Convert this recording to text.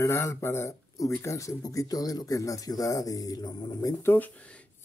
Para ubicarse un poquito de lo que es la ciudad y los monumentos.